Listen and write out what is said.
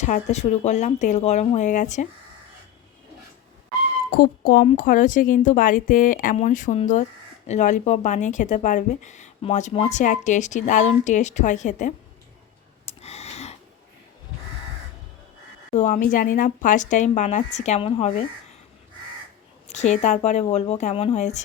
ছাড়তে শুরু করলাম, তেল গরম হয়ে গেছে। খুব কম খরচে কিন্তু বাড়িতে এমন সুন্দর ললিপপ বানিয়ে খেতে পারবে, মচমচে আর টেস্টি, দারুণ টেস্ট হয় খেতে। তো আমি জানি না ফার্স্ট টাইম বানাচ্ছি কেমন হবে, খেয়ে তারপরে বলবো কেমন হয়েছে।